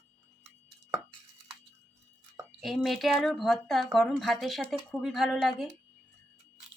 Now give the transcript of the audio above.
এই মেটে আলুর ভর্তা গরম ভাতের সাথে খুবই ভালো লাগে।